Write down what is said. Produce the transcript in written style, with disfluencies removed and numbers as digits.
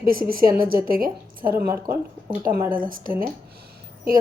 ಬಿಸಿ ಬಿಸಿ ಅನ್ನದ ಜೊತೆಗೆ ಸರ್ವ್ ಮಾಡ್ಕೊಂಡು ಊಟ ಮಾಡೋದಷ್ಟೇ. ಈಗ.